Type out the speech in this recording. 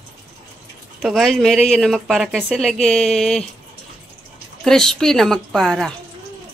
तो गाइस मेरे ये नमक पारा कैसे लगे, क्रिस्पी नमक पारा।